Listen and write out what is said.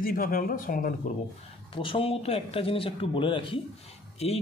এইভাবে আমরা সমাধান করব। প্রসঙ্গত একটা জিনিস একটু বলে রাখি, এই।